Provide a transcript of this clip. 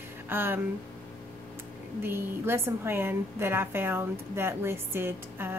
The lesson plan that I found that listed